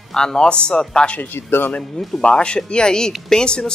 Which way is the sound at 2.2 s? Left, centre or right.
Left.